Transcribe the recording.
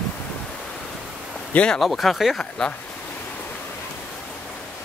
影响了我看黑海了。